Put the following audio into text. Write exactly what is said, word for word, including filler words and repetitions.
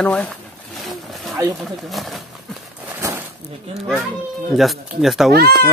No, eh. Ah, yo pensé que no. Ya, ya está uno.